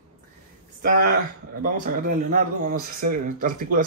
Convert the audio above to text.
Vamos a agarrar a Leonardo, vamos a hacer articulación.